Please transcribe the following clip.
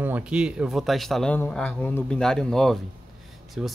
Aqui eu vou estar instalando a ROM no binário 9. Se você